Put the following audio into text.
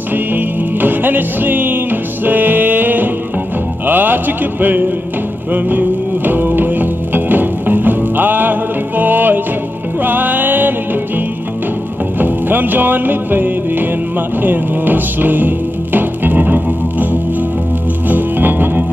Sea, and it seemed to say, I took your baby from you away. I heard a voice crying in the deep, come join me, baby, in my endless sleep.